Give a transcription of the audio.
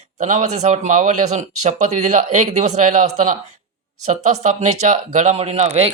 तणावाचे सावट मावळले असून शपथविधीला एक दिवस राहिला असताना सत्तास्थापनेच्या घडामोडींना वेग.